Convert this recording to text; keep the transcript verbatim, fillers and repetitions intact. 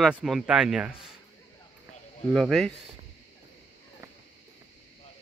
Las montañas. ¿Lo veis?